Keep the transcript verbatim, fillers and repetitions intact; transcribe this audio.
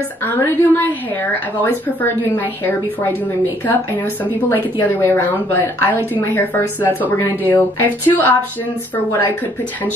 I'm gonna do my hair. I've always preferred doing my hair before I do my makeup. I know some people like it the other way around, but I like doing my hair first, so that's what we're gonna do. I have two options for what I could potentially